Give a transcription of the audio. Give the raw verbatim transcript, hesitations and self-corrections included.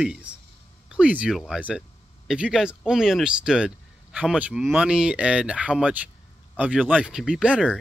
Please, please utilize it. If you guys only understood how much money and how much of your life can be better.